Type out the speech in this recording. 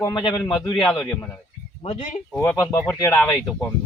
કોમ જ પેલી મજૂરી આલો રે મને હવે. મજૂરી? ઓવે પાછ બપોર ચેડ આવે ઈ તો કોમ.